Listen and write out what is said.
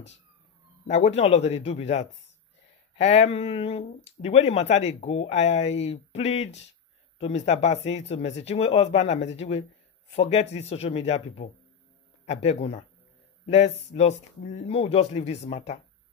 Now, what all of them they do be that. The way the matter they go, I plead to Mr. Bassey, to Mercy Chinwo husband and Mercy Chinwo, forget these social media people. I beg una. Let's just leave this matter.